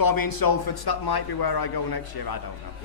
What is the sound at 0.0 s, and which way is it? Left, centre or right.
A man's voice, left.